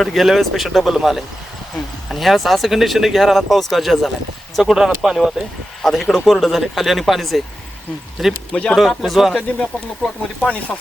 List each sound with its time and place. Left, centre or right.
0.0 s speech: centre
5.8 s speech: centre
10.4 s speech: left